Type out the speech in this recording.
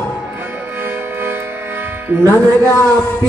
ನನಗ.